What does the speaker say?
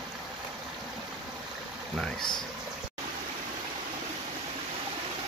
Nice.